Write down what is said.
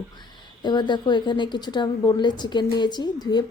এবার দেখো এখানে কিছুটা আমি বোনলেস চিকেন নিয়েছি, ধুয়ে।